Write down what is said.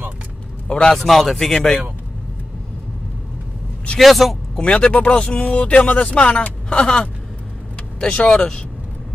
Abraço, malta. Fiquem bem. Não esqueçam, comentem para o próximo tema da semana. Até horas.